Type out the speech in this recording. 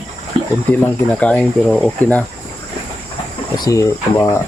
Kunti lang kinakain pero okay na. Kasi.